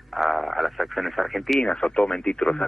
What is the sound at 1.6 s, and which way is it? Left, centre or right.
Speech, left.